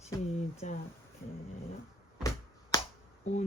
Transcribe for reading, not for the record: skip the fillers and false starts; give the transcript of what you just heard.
시작해요.